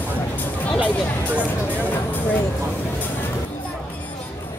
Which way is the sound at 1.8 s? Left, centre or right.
Left.